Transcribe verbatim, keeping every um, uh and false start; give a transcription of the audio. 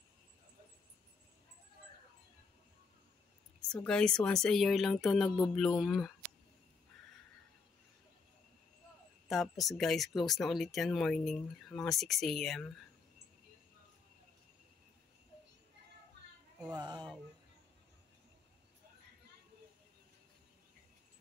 So guys, once a year lang to nagbo-bloom. Tapos guys, close na ulit yan morning, mga six A M Wow.